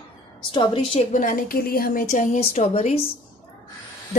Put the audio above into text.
Strawberry shake बनाने के लिए हमें चाहिए स्ट्रॉबेरीज।